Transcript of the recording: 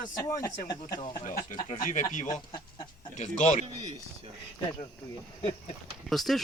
Słońcem gotować. No, to jest prawdziwe piwo. To jest gory. Ja żartuję.